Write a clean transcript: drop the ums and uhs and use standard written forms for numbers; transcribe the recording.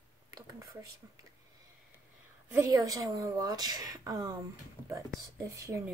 Looking for some videos I want to watch. But if you're new.